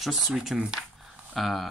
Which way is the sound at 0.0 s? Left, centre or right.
Centre.